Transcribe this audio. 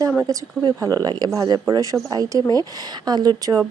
আমার কাছে খুবই ভালো লাগে। ভাজা পোড়া সব আইটেমে আলুর চপ।